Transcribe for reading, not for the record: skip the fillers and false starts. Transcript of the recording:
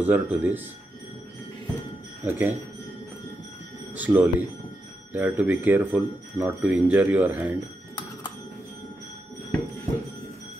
Closer to this, okay, slowly. You have to be careful not to injure your hand.